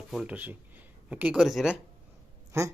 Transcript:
ফুলটুসি কি করেছি রে? হ্যাঁ।